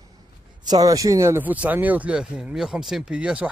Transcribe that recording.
29,930، 150 PS.